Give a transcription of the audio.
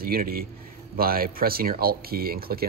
Unity by pressing your Alt key and clicking.